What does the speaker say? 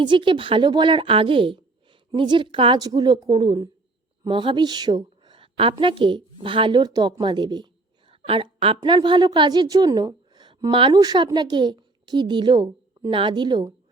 নিজেকে ভালো বলার আগে নিজের কাজগুলো করুন। মহাবিশ্ব আপনাকে ভালোর তকমা দেবে। আর আপনার ভালো কাজের জন্য মানুষ আপনাকে কি দিল না দিল।